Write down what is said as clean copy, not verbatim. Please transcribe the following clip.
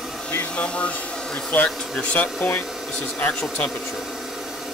These numbers reflect your set point. This is actual temperature.